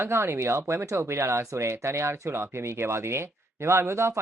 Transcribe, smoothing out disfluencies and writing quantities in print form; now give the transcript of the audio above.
ကနေပြီးတော့ပွဲမထုတ်ပေးတာလားဆိုတဲ့တန်တရားတချို့လောင်ဖြစ်မိခဲ့ပါသေးတယ်။မြန်မာအမျိုးသား